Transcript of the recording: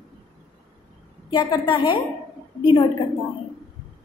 क्या करता है? डिनोट करता है।